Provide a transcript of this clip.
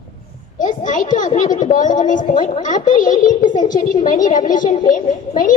Yes, I too agree with Balagani's point. After 18th century, many revolution came. Many